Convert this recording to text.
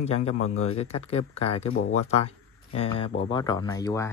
Hướng dẫn cho mọi người cái cách cài cái bộ wifi, bộ báo trộm này qua.